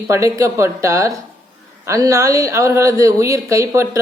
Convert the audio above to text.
படைக்கப்பட்டார். அந்நாளில் அவர்களது உயிர் கைப்பற்ற.